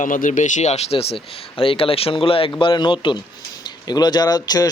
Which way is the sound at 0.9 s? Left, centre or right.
Left.